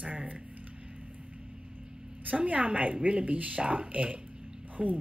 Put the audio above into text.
Some of y'all might really be shocked at who